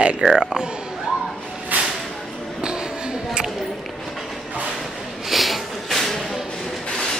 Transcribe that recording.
Girl.